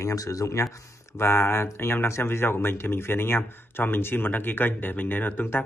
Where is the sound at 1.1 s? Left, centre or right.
Left.